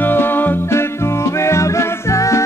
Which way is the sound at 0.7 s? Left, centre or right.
Left.